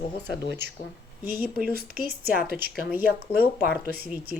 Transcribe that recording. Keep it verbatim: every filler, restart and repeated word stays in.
Свого садочку. Її пелюстки з цяточками, як леопард у світі.